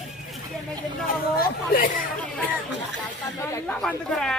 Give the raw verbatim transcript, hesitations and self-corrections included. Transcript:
என்ன என்னவோ நல்லா வந்துக்கிறேன்.